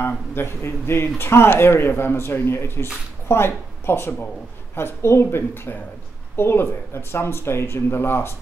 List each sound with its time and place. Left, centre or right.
0.0 s speech: left
5.5 s speech: left